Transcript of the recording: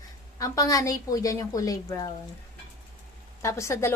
Ang panganay po dyan yung kulay brown. Tapos sa dalawa